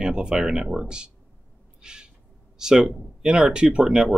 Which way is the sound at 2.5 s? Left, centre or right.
Centre.